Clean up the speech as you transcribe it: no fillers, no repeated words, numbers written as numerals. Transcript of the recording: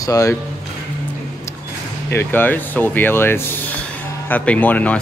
So here it goes. All the elevators have been modernised.